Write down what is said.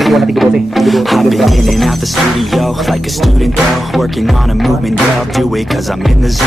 Iwan na tig 12. Hopping in and out the studio like a student though, working on a movement, yeah, I'll do it 'cause I'm in the zone.